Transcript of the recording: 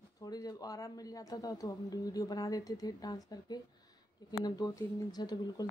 थोड़ी जब आराम मिल जाता था तो हम वीडियो बना देते थे डांस करके, लेकिन अब 2-3 दिन से तो बिल्कुल।